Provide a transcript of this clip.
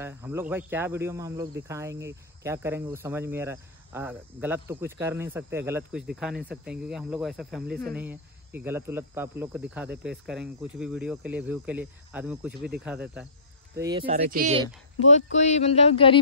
हम लोग भाई क्या वीडियो में हम लोग दिखाएंगे, क्या करेंगे, वो समझ में आ रहा है। गलत तो कुछ कर नहीं सकते, गलत कुछ दिखा नहीं सकते, क्योंकि हम लोग ऐसा फैमिली से नहीं है कि गलत उलत आप लोग को दिखा दे, पेश करेंगे कुछ भी वीडियो के लिए, व्यू के लिए आदमी कुछ भी दिखा देता है। तो ये सारे चीजें हैं। बहुत कोई मतलब गरीब।